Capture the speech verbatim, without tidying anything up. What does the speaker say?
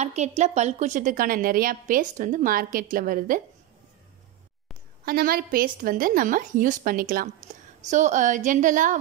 மார்க்கெட்டில் பல்கூச்சத்துக்கான நிறையா பேஸ்ட் வந்து மார்க்கெட்டில் வருது. அந்த மாதிரி பேஸ்ட் வந்து நம்ம யூஸ் பண்ணிக்கலாம். ஸோ ஜென்ரலாக.